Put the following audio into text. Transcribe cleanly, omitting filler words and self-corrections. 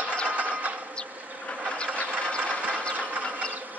(no speech)